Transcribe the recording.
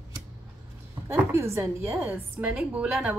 Confusion, yes, मैंने बोला ना।